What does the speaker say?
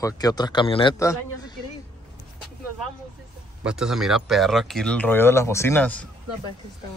Aquí otras camionetas. Ya se quiere ir. Nos vamos, dice. Basta a mirar perro aquí el rollo de las bocinas. No, pues que está.